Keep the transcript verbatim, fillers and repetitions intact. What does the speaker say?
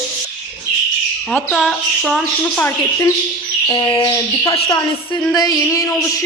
Hatta şu an şunu fark ettim. Ee, birkaç tanesinde yeni yeni oluşuyor.